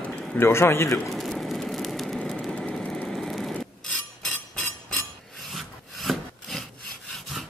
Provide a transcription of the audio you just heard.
绺上一绺。